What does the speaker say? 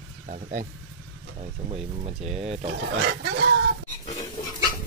Làm thức ăn. Rồi chuẩn bị mình sẽ trộn thức ăn.